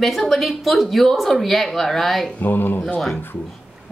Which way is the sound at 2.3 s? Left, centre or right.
Left.